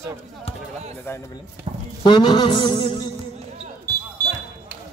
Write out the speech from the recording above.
4 minutes.